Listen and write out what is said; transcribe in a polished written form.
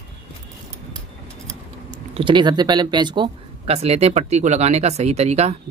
तो चलिए सबसे पहले पेंच को कस लेते हैं। पट्टी को लगाने का सही तरीका।